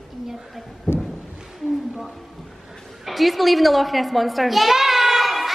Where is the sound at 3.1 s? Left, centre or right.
Centre.